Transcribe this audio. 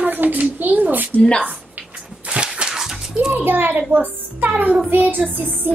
Mais um tempinho? Não. E aí, galera, gostaram do vídeo? Se sim,